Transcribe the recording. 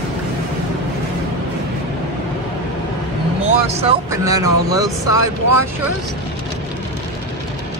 More soap and then our low side washers.